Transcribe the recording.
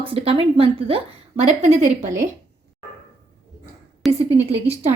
Comment ಮಂತದ ಮರಪ್ಪಂದೆ ತೆರಿಪಲೆ. Recipe ನಿಕ್ಲೆಗ್ ಇಷ್ಟ.